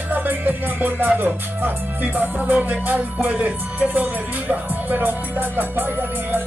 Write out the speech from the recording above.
La mente en ambos lados. Ah, si vas a lo real puedes que sobreviva, pero si das la falla, dirás.